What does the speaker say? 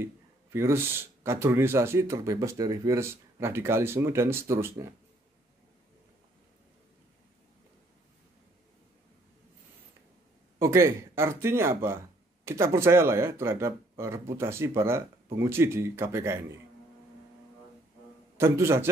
virus kadronisasi, terbebas dari virus radikalisme, dan seterusnya. Oke, artinya apa? Kita percayalah ya terhadap reputasi para penguji di KPK ini. Tentu saja.